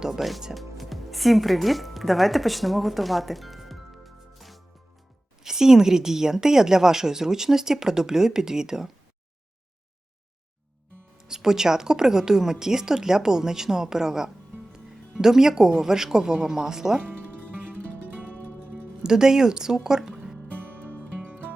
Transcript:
Подобається. Всім привіт! Давайте почнемо готувати. Всі інгредієнти я для вашої зручності продублюю під відео. Спочатку приготуємо тісто для полуничного пирога. До м'якого вершкового масла додаю цукор,